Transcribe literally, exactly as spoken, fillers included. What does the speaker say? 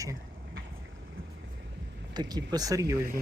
Такі посерйозні.